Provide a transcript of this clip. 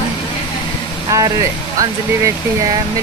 और अंजलि बैठी है, मेरी।